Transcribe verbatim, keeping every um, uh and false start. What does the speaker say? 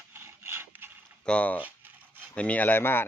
ก็ ไม่มีอะไรมาก